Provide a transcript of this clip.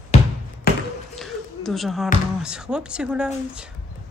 Дуже гарно ось хлопці гуляють.